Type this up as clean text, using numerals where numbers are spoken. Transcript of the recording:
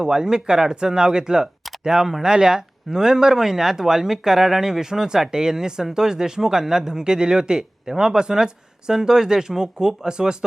वाल्मिक कराडचं नाव घेतलं. त्या म्हणाल्या, नोव्हेंबर महिन्यात वाल्मिक कराड आणि विष्णू चाटे यांनी संतोष देशमुखांना धमकी दिली होती. तेव्हापासूनच संतोष देशमुख खूप अस्वस्थ.